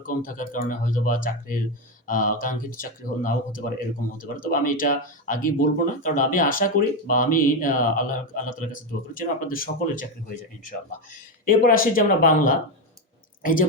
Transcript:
কম থাকার কারণে হয়তোবা চাকরির কাঙ্ক্ষিত চাকরি নাও হতে পারে, এরকম হতে পারে। তবে আমি এটা আগেই বলবো না, কারণ আমি আশা করি বা আমি আল্লাহ তাআলার কাছে দোয়া করি যেন আপনাদের সকলের চাকরি হয়ে যায় ইনশাআল্লাহ। এরপর আসি যে আমরা বাংলা, এই যে।